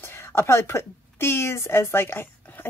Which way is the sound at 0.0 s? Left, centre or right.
Left.